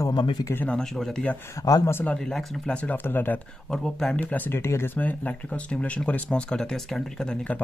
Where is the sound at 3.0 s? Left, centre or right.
Left.